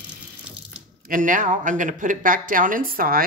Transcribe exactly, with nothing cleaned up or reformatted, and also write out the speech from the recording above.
And now I'm gonna put it back down inside.